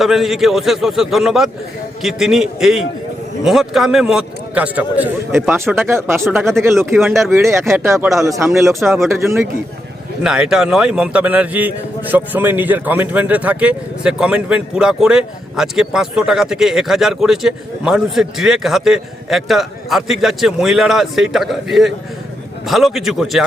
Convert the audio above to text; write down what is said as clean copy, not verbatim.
ব্যানার্জিকে অশেষ অশেষ ধন্যবাদ কি তিনি এই মহৎ কামে মহৎ কাজটা করেছেন। এই 500 টাকা থেকে লক্ষ্মী ভাণ্ডার বেড়ে 1000 টাকা করা হলো, সামনে লোকসভা ভোটের জন্যই কি? না, এটা নয়। মমতা ব্যানার্জি সবসময় নিজের কমিটমেন্টে থাকে, সে কমিটমেন্ট পুরা করে আজকে 500 টাকা থেকে 1000 করেছে। মানুষের ডিরেক্ট হাতে একটা আর্থিক যাচ্ছে, মহিলারা সেই টাকা দিয়ে ভালো কিছু করছে।